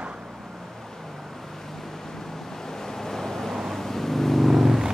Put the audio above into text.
(no speech)